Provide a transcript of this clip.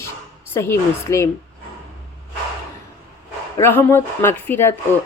সহিহ মুসলিম। রহমত, মাগফিরাত ও